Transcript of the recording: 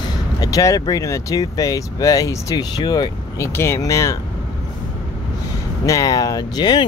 I try to breed him a Two-Face, but he's too short. He can't mount. Now, Junior.